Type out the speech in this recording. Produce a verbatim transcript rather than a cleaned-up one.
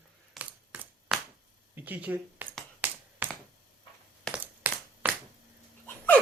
İki iki.